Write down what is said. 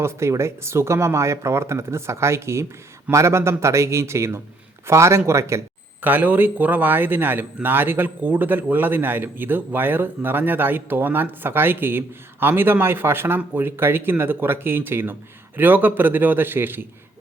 വ്യവസ്ഥയുടെ സുഗമമായ പ്രവർത്തനത്തിന് സഹായിക്കുകയും മലബന്ധം തടയുകയും ചെയ്യുന്നു. ഭാരം കുറയ്ക്കൽ. കലോറി കുറവായതിനാലും നാരുകൾ കൂടുതൽ ഉള്ളതിനാലും ഇത് വയറ് നിറഞ്ഞതായി തോന്നാൻ സഹായിക്കുകയും അമിതമായി ഭക്ഷണം കഴിക്കുന്നത് കുറയ്ക്കുകയും ചെയ്യുന്നു. രോഗപ്രതിരോധ ശേഷി.